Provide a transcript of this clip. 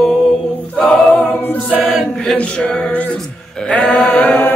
Thumbs and pinchers.